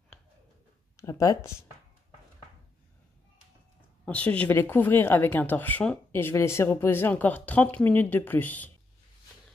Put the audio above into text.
La pâte. Ensuite, je vais les couvrir avec un torchon et je vais laisser reposer encore 30 minutes de plus.